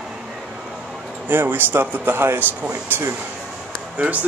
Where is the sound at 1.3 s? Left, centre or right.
Right.